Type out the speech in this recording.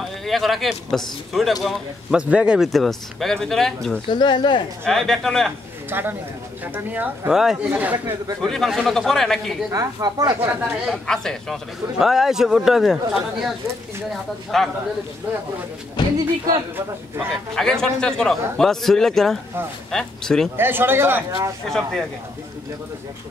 এখন রাখে বাস। ছুরিটা বাস ব্যাগের ভিতরে বাস। ব্যাগের ভিতরে। জি বাস। এই ব্যাগটা লয়া। চাটা নিয়ে। ওই ছুরি ফাংশনটা তো পরে নাকি? হ্যাঁ পরে পরে আছে, সমস্যা নেই। ওই ওই সব ওটা হবে। থাক। ওকে, আগে শর্ট চেঞ্জ করো। বাস ছুরি লাগতো না? হ্যাঁ ছুরি। এই সরে গেলাম। এসব দিয়ে আগে।